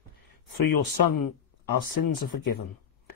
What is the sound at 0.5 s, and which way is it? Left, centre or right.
Speech, left.